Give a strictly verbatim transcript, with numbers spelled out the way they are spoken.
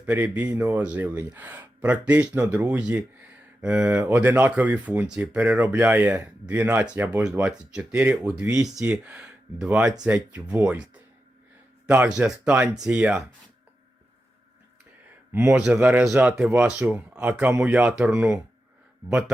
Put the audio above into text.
Безперебійного живлення. Практично, друзі, е, одинакові функції. Переробляє дванадцять або ж двадцять чотири у двісті двадцять вольт. Також станція може заряджати вашу акумуляторну батарею.